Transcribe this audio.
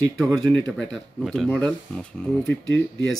টিকটকের জন্য এটা বেটার, নতুন মডেল 250 DS।